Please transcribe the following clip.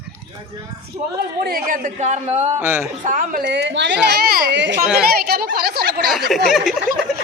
பொங்கல் மூடி வைக்கிறதுக்கு காரணம் சாம்பல். முதல்ல பொங்கலே வைக்காம குறை சொல்லக்கூடாது.